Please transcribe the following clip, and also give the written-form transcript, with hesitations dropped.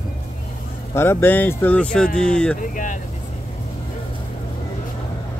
Parabéns pelo seu dia. Obrigada, Vicente.